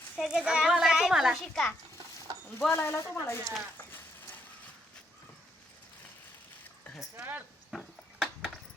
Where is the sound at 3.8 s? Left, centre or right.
Left.